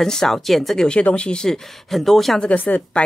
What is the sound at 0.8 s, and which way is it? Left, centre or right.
Speech, centre.